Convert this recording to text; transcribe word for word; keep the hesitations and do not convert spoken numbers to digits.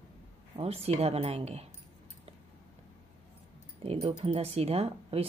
और सीधा बनाएंगे। तो ये दो फंदा सीधा। अभी।